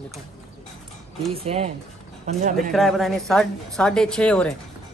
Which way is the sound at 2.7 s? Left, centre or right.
Centre.